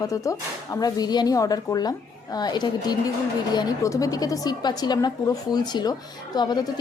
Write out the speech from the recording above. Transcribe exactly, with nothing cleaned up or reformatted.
আপাতত আমরা বিরিয়ানি অর্ডার করলাম। এটা ডিন্ডিগুল বিরিয়ানি। প্রথমের দিকে তো সিট পাচ্ছিলাম না, পুরো ফুল ছিল। তো আপাতত।